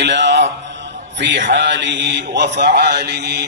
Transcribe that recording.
ഫീ ഹാലിഹി വഫആലിഹി.